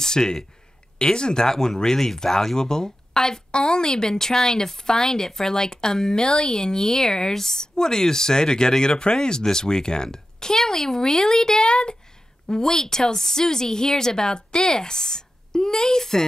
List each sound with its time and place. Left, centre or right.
0.0 s speech: left